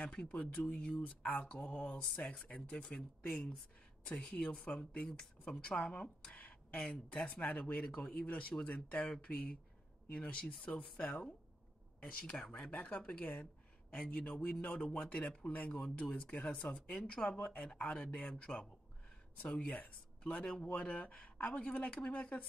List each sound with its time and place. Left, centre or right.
0.0 s speech: centre
4.0 s speech: centre
6.3 s a sound: left
6.8 s speech: centre
7.2 s speech: left
7.8 s speech: left